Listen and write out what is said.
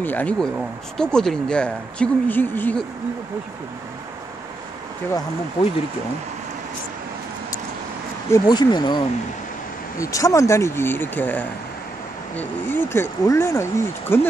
아니고요. 스토커들인데 지금 이거 보십시오. 제가 한번 보여드릴게요. 예, 보시면은 이 차만 다니지 이렇게 원래는 이 건너.